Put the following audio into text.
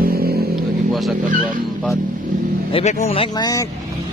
Lagi puasa ke-24. Bek mau naik.